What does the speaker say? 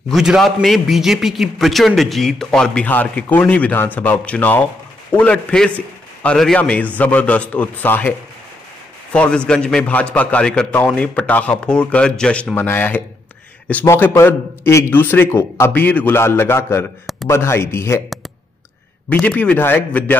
गुजरात में बीजेपी की प्रचंड जीत और बिहार के कुर्नी विधानसभा उपचुनाव उलटफेर से अररिया में जबरदस्त उत्साह है। फॉरबिसगंज में भाजपा कार्यकर्ताओं ने पटाखा फोड़कर जश्न मनाया है। इस मौके पर एक दूसरे को अबीर गुलाल लगाकर बधाई दी है। बीजेपी विधायक विद्या।